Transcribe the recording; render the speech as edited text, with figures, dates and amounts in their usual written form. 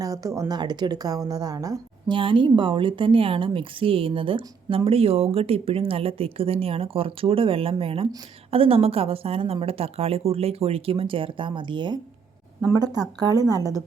അകത്ത് ഒന്ന് അടിച്ചെടുക്കാവുന്നതാണ്. ഞാൻ ഈ ബൗളിൽ തന്നെയാണ് മിക്സ് ചെയ്യുന്നത്. നമ്മുടെ യോഗട്ട് ഇപ്പോഴും നല്ല തിക്ക് തന്നെയാണ്. കുറച്ചുകൂടെ വെള്ളം വേണം. അത് നമുക്ക് അവസാനം നമ്മുടെ തക്കാളി കൂട്ടിലേക്ക് ഒഴിക്കുമ്പം ചേർത്താൽ മതിയേ. നമ്മുടെ തക്കാളി നല്ലത്.